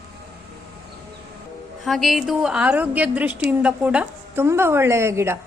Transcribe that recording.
ಹಾಗೆ ಇದು ಆರೋಗ್ಯ ದೃಷ್ಟಿಯಿಂದ ಕೂಡ ತುಂಬ ಒಳ್ಳೆಯ ಗಿಡ.